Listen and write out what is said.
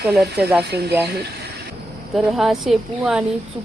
कलरच्या जास्वंदी आहेत. तर हा शेपू आणि.